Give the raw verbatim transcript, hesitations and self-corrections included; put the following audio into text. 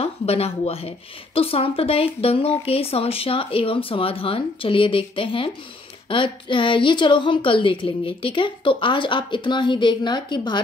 बना हुआ है। तो सांप्रदायिक दंगों के समस्या एवं समाधान चलिए देखते हैं। ये चलो हम कल देख लेंगे, ठीक है। तो आज आप इतना ही देखना कि भारत।